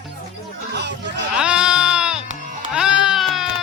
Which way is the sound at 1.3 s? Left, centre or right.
Centre.